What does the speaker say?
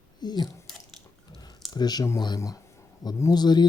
І прижимаємо одну.